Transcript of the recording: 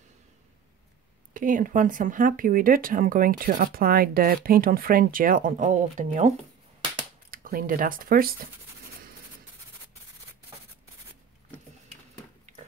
Okay, and once I'm happy with it, I'm going to apply the Paint on French gel on all of the nail. Clean the dust first.